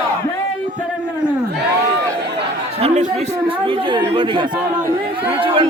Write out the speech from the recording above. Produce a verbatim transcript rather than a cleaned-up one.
జై Telangana. Speech speech ఇవ్వండి ఇక. స్పీచ్ ఇవ్వండి.